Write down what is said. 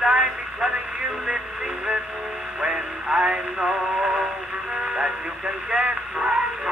I be telling you this secret when I know that you can guess?